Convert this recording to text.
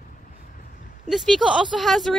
This vehicle also has the